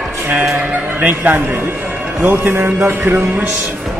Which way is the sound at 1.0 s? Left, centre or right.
Right.